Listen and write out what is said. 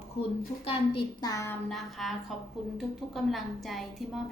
คุณทุกการติดตามนะคะ ขอบคุณทุกๆกำลังใจที่มอบ